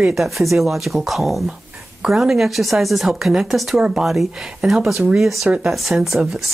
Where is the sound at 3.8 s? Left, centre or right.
Centre.